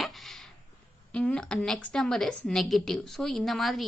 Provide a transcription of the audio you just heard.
Next number is negative. So இந்த மாதிரி.